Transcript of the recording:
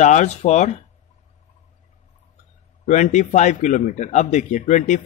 Charge for 25 kilometre. अब देखिए 25